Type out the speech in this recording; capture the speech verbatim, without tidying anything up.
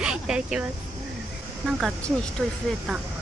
いただきます。なんかあっちに一人増えた。